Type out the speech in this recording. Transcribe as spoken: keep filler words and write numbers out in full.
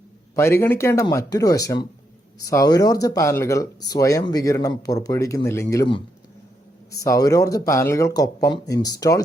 പരിഗണിക്കേണ്ട മറ്റൊരു വശം, സൗരോർജ്ജ പാനലുകൾ സ്വയം വികിരണം പുറപ്പെടുവിക്കുന്നില്ലെങ്കിലും സൗരോർജ്ജ പാനലുകൾക്കൊപ്പം ഇൻസ്റ്റാൾ.